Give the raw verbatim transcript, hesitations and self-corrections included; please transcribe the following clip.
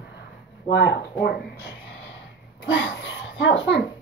Wild orange. Well, that was fun.